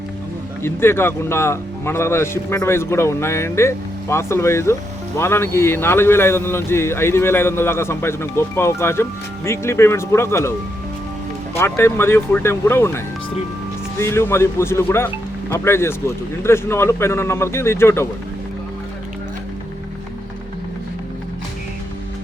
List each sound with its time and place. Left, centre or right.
0.6 s speech: centre
11.5 s speech: centre
14.0 s speech: centre